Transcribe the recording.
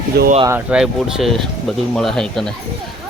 જો આ dry fruit છે, બધું મળે છે કને.